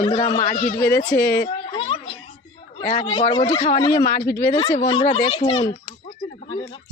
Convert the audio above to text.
বন্ধুরা মারপিট বেঁধেছে, এক বরবটি খাওয়া নিয়ে মারপিট বেঁধেছে বন্ধুরা দেখুন।